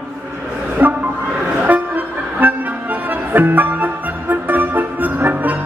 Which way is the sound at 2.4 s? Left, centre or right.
Right.